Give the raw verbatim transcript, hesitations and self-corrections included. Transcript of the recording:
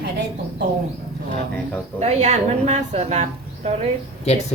ให้ได้ตรง ให้เขาตัว แล้วย่านมันมาสลับเราเลย เจ็ด